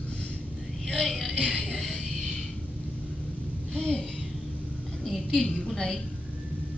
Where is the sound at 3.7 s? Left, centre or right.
Left.